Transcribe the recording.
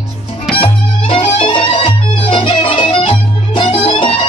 (no speech)